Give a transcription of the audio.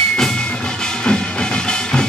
(no speech)